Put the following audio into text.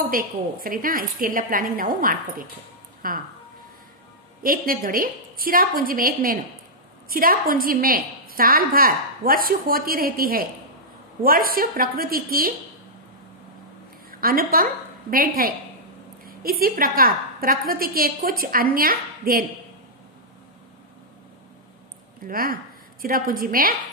ಹೋಗ್ಬೇಕು, ಸರಿನಾ? ಇಷ್ಟೆಲ್ಲ ಪ್ಲಾನಿಂಗ್ ನಾವು ಮಾಡ್ಕೋಬೇಕು. ಹಾಂ, ಏಟ್ನೇದು ನೋಡಿ, चिरापूंजी में एक मेನು चिरापूंजी में साल भर वर्ष होती रहती है। वर्ष प्रकृति की अनुपम भेंट है। इसी प्रकार प्रकृति के कुछ अन्य then ಅಲ್ವಾ? ಚಿರಾಪುಂಜಿ ಮೇ.